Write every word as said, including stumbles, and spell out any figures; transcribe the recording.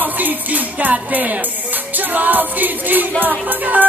Skeet, skeet, goddamn. Draw, skeet, skeet, motherfucker.